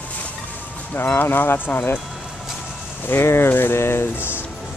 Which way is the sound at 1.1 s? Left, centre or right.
Left.